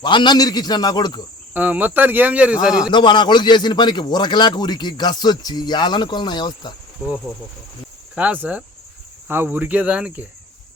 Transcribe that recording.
వాడిని నన్ను ఇరికిచ్చిన నా కొడుకు. మొత్తానికి ఏం జరిగింది సార్ ఇది? నా కొడుకు చేసిన పనికి ఉరకలేక ఊరికి గస్సొచ్చి యాలనుకోవాలి నా వ్యవస్థ. ఓహోహో, కాదు సార్, ఆ ఉరికేదానికి.